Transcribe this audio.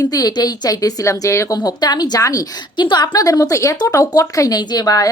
কিন্তু এটাই চাইতেছিলাম যে এরকম হোক। তা আমি জানি, কিন্তু আপনাদের মতো এতটাও কটখাই নাই যে বা।